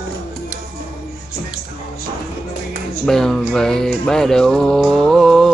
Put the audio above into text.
BMW BDO.